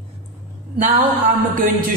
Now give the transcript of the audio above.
Now I'm going to